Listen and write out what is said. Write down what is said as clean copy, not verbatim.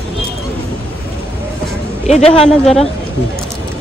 ये दिखाना जरा।